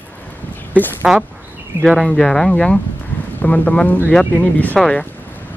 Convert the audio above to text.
Pick up jarang-jarang yang teman-teman lihat ini diesel ya.